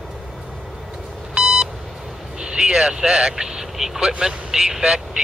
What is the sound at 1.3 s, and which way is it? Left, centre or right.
Beep, right.